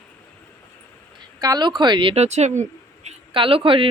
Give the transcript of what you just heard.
কালো খয়েরি, এটা হচ্ছে কালো খয়েরির।